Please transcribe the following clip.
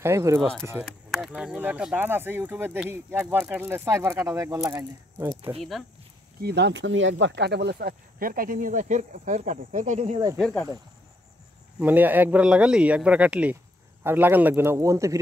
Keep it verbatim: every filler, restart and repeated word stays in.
খাই ঘুরে বাঁচতেছে। একটা ধান আছে ইউটিউবে দেখি, একবার কাটলে চারবার কাটা যায়, একবার লাগাইলে। আচ্ছা, কি ধান? কি ধান জানি একবার কাটে বলে ফের কাটে নিয়ে যায়, ফের ফের কাটে, ফের কাটে নিয়ে যায়, ফের কাটে। মানে একবার লাগালি একবার কাটলি আর লাগান লাগবে না, ওনতে ফিরে।